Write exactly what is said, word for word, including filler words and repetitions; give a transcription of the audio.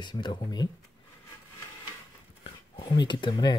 있습니다. 홈이 홈이 있기 때문에.